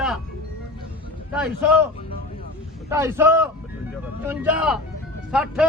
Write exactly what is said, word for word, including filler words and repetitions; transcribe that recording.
ڈھائی سو، ڈھائی سو، پچونجا، سٹھ۔